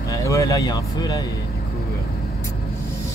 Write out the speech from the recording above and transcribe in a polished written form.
Ouais, là il y a un feu là et du coup.